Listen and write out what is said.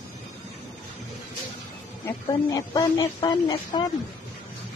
แอปเปิ้ลแอปเปิ้ลแอปเปิ้ลแอปเปิ้ล